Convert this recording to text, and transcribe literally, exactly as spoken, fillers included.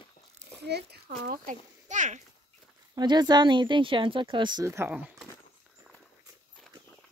石头很大。我就知道你一定喜欢这颗石头。